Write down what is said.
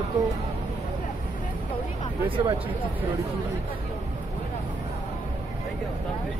Mbese bakita ikirori iki ngiki.